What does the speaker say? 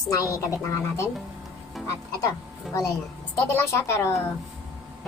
Naikabit na nga natin. At ito, kulay niya. Steady lang siya pero